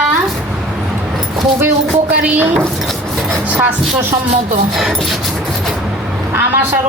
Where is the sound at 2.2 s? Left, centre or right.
Right.